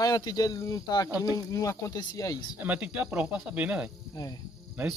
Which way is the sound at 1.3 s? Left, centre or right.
Left.